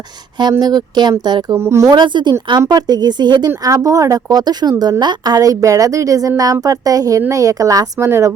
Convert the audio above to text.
হ্যাঁ গো কেম তার কমু। মোরা যেদিন আম পাড়তে গেছি সেদিন আবহাওয়াটা কত সুন্দর না, আর এই বেড়া দুইটা যে আম পাড়তে হেন নাই একাল আসমানের।